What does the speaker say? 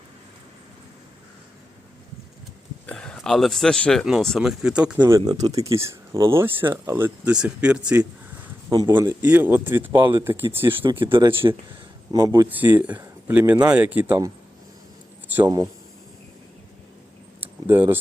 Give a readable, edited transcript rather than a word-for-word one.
Але все ще, ну, самих квіток не видно. Тут якісь волосся, але до сих пір ці бомбони. І от відпали такі ці штуки, до речі, мабуть, ці племена, які там в цьому, де